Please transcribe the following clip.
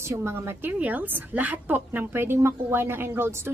Yung mga materials, lahat po ng pwedeng makuha ng enrolled student.